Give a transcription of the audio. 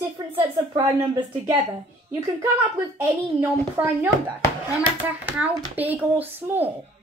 Different sets of prime numbers together, you can come up with any non-prime number, no matter how big or small.